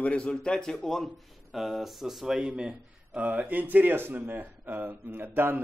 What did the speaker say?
В результате он со своими интересными данными.